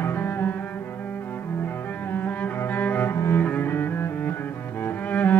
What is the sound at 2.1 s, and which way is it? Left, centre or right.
Cello, left.